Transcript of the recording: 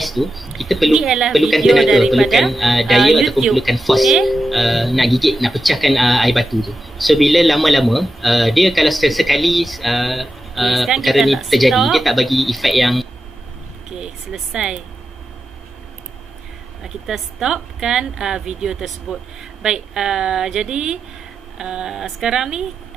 Tu, kita perlukan tenaga, perlukan daya ataupun perlukan force nak gigit, nak pecahkan air batu tu. So bila lama-lama, dia kalau sekali perkara ni terjadi, dia tak bagi efek yang Okey, selesai. Kita stopkan video tersebut. Baik, jadi sekarang ni.